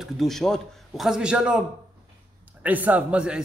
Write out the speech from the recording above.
קדושות, וחס ושלום. עשיו, מה זה?